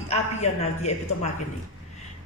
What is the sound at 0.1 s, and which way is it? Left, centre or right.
Speech, left.